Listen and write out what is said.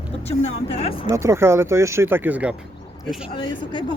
Podciągnęłam teraz? No trochę, ale to jeszcze i tak jest gap. Jest, ale jest okej, bo